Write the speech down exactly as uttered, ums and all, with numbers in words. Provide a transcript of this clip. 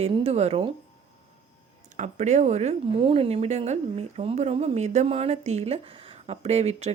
வெந்து வரும். அப்படியே ஒரு மூணு நிமிடங்கள் மி ரொம்ப ரொம்ப மிதமான தீயில் அப்படியே விட்டுருங்க.